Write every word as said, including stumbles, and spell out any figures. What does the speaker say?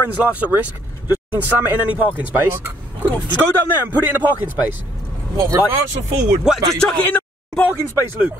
Friend's life's at risk. Just slam it in any parking space. Oh, just go down there and put it in a parking space. What, reverse like, or forward? What, just chuck it in the parking space, Luke.